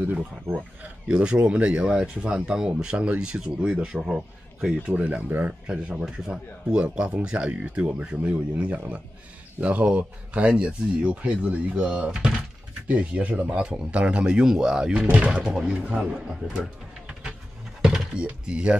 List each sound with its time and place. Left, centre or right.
0.0 s speech: right
12.8 s speech: right
17.8 s speech: centre